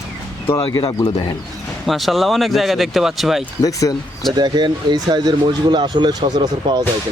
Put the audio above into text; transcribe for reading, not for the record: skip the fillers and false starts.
তলার গেটআপগুলো দেখেন। মাশাআল্লাহ, অনেক জায়গা দেখতে পাচ্ছি ভাই। দেখছেন, দেখেন এই সাইজের মহিষগুলো আসলে সচরাচর পাওয়া যায়।